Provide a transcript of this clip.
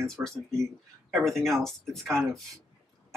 Person being everything else, it's kind of